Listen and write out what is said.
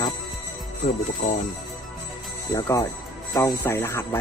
ครับ เพิ่มอุปกรณ์ แล้วก็ต้องใส่รหัสไว้